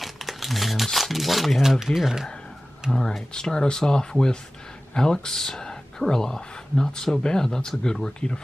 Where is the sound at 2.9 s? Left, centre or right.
Centre.